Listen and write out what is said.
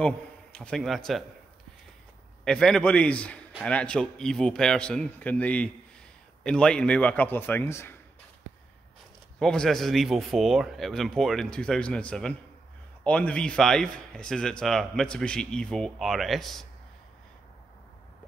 Oh, I think that's it. If anybody's an actual Evo person, can they enlighten me with a couple of things? So obviously this is an Evo 4. It was imported in 2007. On the V5, it says it's a Mitsubishi Evo RS.